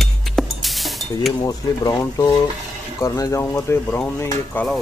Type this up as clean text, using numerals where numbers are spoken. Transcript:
तो ये mostly brown तो करने जाऊंगा तो ये ब्राउन नहीं, ये काला हो।